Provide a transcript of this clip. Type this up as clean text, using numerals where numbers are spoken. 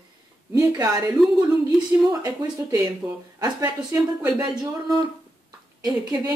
Mie care, lungo, lunghissimo è questo tempo. Aspetto sempre quel bel giorno che venga.